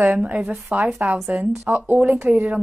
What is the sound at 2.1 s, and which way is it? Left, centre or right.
Speech, right.